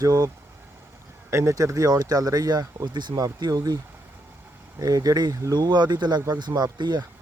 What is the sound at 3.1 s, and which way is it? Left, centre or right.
Speech, right.